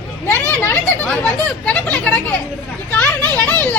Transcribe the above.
நிறைய நலத்திட்டங்கள் வந்து கிடப்புல கிடக்கு. காரணம் இடம் இல்ல.